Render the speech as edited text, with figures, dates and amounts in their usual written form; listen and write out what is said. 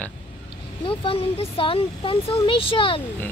No Fun in the Sun Pencilmation.